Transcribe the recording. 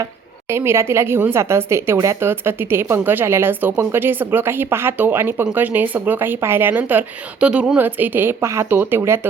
मीरा तिला घेऊन जात असते. तेवढ्यातच तिथे पंकज आलेला असतो. पंकज हे सगळं काही पाहतो आणि पंकजने सगळं काही पाहिल्यानंतर तो दुरूनच इथे पाहतो. तेवढ्यात.